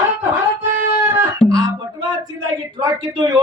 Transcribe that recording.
ಆ ಬಟವಾ ಚೀಲಾಗಿ ಟ್ರಕ್ ಇದ್ದು.